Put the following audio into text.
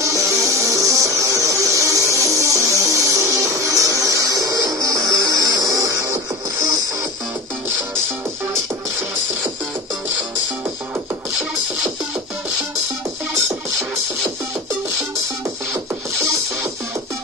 (no speech)